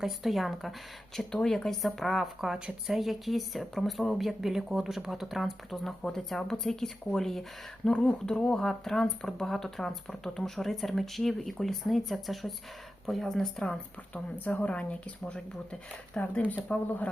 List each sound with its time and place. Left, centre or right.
0.0 s speech: centre
1.1 s speech: centre
6.0 s speech: centre
14.3 s speech: left